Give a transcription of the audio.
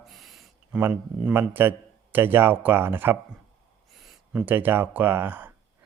มันจะยาวกว่านะครับ มันจะยาวกว่า